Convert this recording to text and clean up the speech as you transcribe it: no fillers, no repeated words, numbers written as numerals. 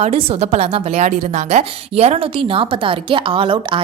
படு சொதப்பலா தான் விளையாடி இருந்தாங்க. 246க்கே ஆல் அவுட்.